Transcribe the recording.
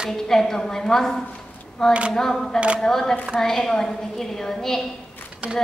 ていきたいと思います。周りの方々をたくさん笑顔にできるように、自分